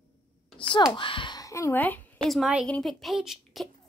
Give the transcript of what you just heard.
So, anyway, is my guinea pig page.